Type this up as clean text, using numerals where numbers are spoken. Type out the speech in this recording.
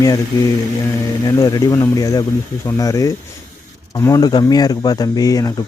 இருக்குது, என்னால் ரெடி பண்ண முடியாது அப்படின்னு சொல்லி சொன்னார். அமௌண்ட்டு கம்மியாக இருக்குப்பா தம்பி, எனக்கு.